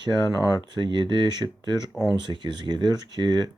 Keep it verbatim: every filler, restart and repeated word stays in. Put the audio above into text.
iki n artı yedi eşittir on sekiz gelir ki.